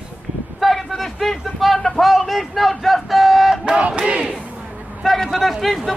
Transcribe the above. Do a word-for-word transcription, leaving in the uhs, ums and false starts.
Take it to the streets to fund the police, no justice, no peace. Take it to the streets to